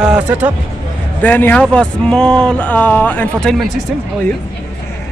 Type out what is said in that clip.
Setup. Then you have a small infotainment system. How are you?